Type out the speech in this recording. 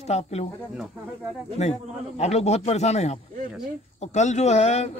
आपके लोग? नो। नहीं, आप लोग बहुत परेशान हैं यहाँ पर। और कल जो है।